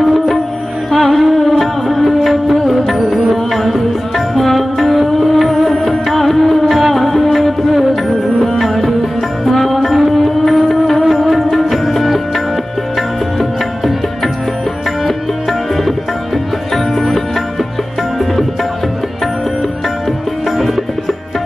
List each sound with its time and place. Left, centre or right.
0.9 s music: centre
10.4 s music: centre
11.0 s music: centre
13.4 s music: centre
16.7 s music: centre